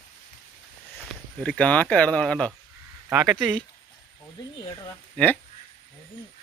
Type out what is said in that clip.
ഒരു കാക്ക കിടന്ന് കണ്ടോ? കാക്കച്ചി. ഏ?